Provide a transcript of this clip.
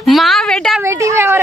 माँ बेटा बेटी में हो।